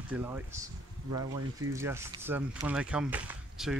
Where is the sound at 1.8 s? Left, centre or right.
Centre.